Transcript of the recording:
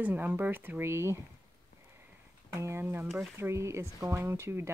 Number 3, and number 3 is going to